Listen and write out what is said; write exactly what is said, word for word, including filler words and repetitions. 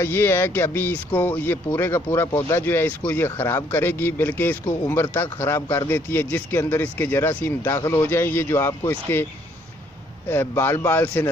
ये है कि अभी इसको ये पूरे का पूरा पौधा जो है इसको ये ख़राब करेगी, बल्कि इसको उम्र तक ख़राब कर देती है, जिसके अंदर इसके जरासीम दाखिल हो जाएं। ये जो आपको इसके बाल बाल से।